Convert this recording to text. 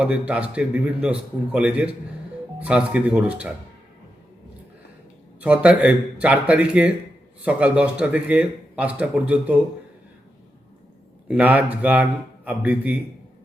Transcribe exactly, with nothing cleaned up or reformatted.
আমাদের ট্রাস্টের বিভিন্ন স্কুল কলেজের সাংস্কৃতিক অনুষ্ঠান। ছ তারিখ, চার তারিখে সকাল দশটা থেকে পাঁচটা পর্যন্ত নাচ, গান, আবৃত্তি।